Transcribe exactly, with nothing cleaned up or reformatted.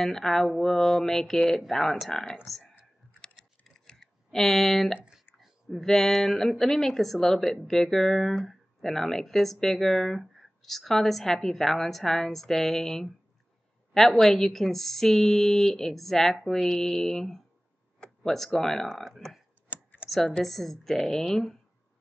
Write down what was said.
I will make it Valentine's. And then let me make this a little bit bigger. Then I'll make this bigger. Just call this Happy Valentine's Day. That way you can see exactly what's going on. So this is day.